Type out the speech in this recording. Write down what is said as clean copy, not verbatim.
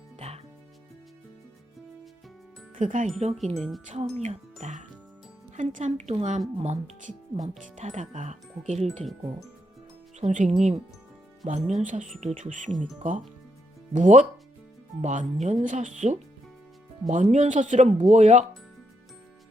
그가 이러기는 처음이었다. 한참 동안 멈칫멈칫하다가 고개를 들고 선생님, 만년사수도 좋습니까? 무엇? 만년사수? 만년사수란 무엇야?